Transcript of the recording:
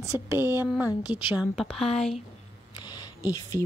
To be a monkey, jump up high. If you